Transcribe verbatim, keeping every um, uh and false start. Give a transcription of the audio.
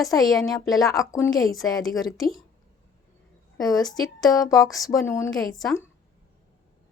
साह्याने आपल्याला आखून घ्यायचं आहे आधी करती व्यवस्थित बॉक्स बनवून घ्यायचा.